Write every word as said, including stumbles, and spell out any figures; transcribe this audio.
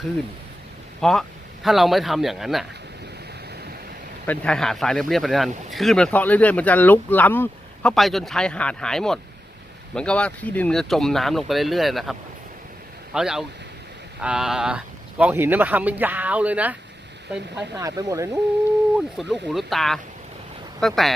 คลื่น เพราะถ้าเราไม่ทำอย่างนั้นน่ะ เป็นชายหาดทรายเรียบๆไปนานคลื่นมันเซาะเรื่อยๆ มันจะลุกล้ำเข้าไปจนชายหาดหายหมด เหมือนกับว่าที่ดินมันจะจมน้ำลงไปเรื่อยๆนะครับ เขาจะเอา อ่ากองหินเนี่ยมาทำเป็นยาวเลยนะเต็มชายหาดไปหมดเลยนู่นสุดลูกหูลูกตา ตั้งแต่